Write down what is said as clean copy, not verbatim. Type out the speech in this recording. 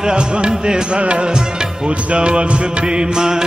غوندې به وده وک بیمار.